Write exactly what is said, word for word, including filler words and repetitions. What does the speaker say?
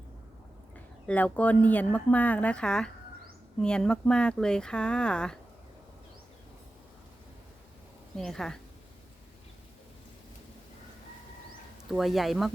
แล้วก็เนียนมากๆนะคะ เนียนมากๆเลยค่ะ นี่ค่ะ ตัวใหญ่มาก